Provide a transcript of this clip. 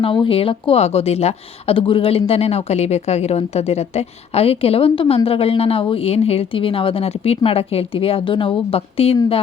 ನಾವು ಹೇಳೋಕ್ಕೂ ಆಗೋದಿಲ್ಲ, ಅದು ಗುರುಗಳಿಂದನೇ ನಾವು ಕಲಿಬೇಕಾಗಿರುವಂಥದ್ದಿರುತ್ತೆ. ಹಾಗೆ ಕೆಲವೊಂದು ಮಂತ್ರಗಳನ್ನ ನಾವು ಏನು ಹೇಳ್ತೀವಿ, ನಾವು ಅದನ್ನು ರಿಪೀಟ್ ಮಾಡೋಕ್ಕೆ ಹೇಳ್ತೀವಿ, ಅದು ನಾವು ಭಕ್ತಿಯಿಂದ.